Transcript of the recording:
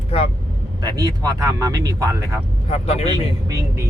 ครับ แต่นี่พอทำมาไม่มีควันเลยครับ ครับตอนนี้ไม่มี วิ่งดี